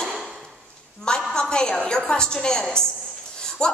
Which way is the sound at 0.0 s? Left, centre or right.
Centre.